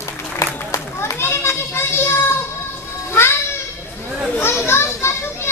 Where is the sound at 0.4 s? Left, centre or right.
Left.